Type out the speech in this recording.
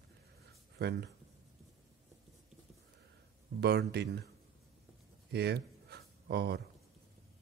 When burnt in air or